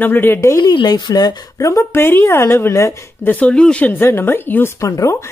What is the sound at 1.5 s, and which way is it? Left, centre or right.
Speech, left.